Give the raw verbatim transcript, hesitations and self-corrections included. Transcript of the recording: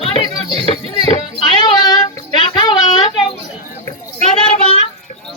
आयावा राखावा कदरबा.